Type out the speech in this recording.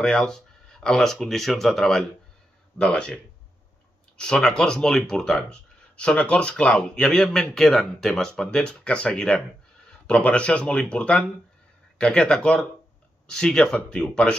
Reals en les condicions de treball de la gent. Són acords molt importants, són acords clau i, evidentment, queden temes pendents que seguirem, però per això és molt important que aquest acord sigui efectiu. Per això.